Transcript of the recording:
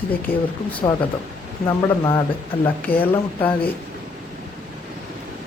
ലേക്ക് ഏവർക്കും സ്വാഗതം. നമ്മുടെ നാട് അല്ല, കേരളമൊട്ടാകെ.